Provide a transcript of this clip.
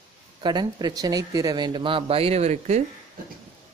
கடன் பிரச்சனை தீர வேண்டுமா? பைரவருக்கு.